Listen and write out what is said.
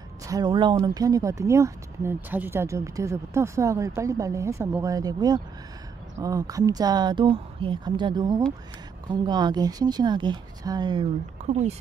잘 올라오는 편이거든요. 저는 자주자주 밑에서부터 수확을 빨리빨리 해서 먹어야 되고요. 감자도 건강하게 싱싱하게 잘 크고 있습니다.